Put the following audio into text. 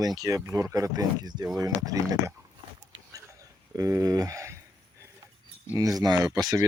Маленький обзор коротенький сделаю на триммере. Не знаю, посоветую.